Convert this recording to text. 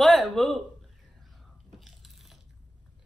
What, boo?